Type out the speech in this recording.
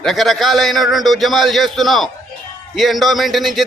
రకరకాలైనటువంటి ఉద్యమాలు చేస్తున్నాం. ఈ ఎండోమెంట్ నుంచి.